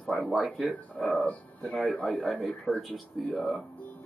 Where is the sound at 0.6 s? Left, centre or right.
Left.